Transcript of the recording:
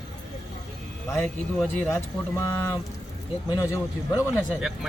ભાઈએ કીધું હજી રાજકોટમાં એક મહિનો જેવું થયું, બરોબર ને સાહેબ? એક.